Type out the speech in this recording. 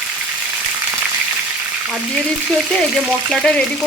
আর দিয়ে দিচ্ছি হচ্ছে এই যে মশলাটা রেডি।